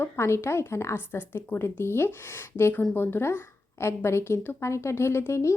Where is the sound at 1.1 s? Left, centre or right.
Left.